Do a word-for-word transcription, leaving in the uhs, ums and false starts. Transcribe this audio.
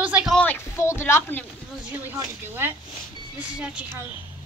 It was like all like folded up and it was really hard to do it. This is actually how.